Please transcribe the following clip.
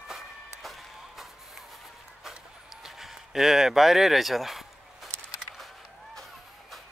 ए बाहिरै रहेछ त।